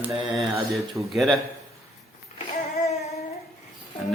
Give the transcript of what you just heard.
અને આજે છું ઘેરે. અને